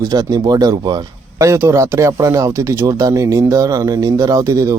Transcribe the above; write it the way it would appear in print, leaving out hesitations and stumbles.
ગુજરાતની બોર્ડર ઉપર. ભાઈઓ, તો રાત્રે આપણને આવતી હતી જોરદારની નીંદર અને નીંદર આવતી હતી તો.